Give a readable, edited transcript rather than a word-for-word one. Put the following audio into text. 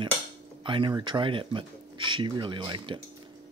I never tried it, but she really liked it.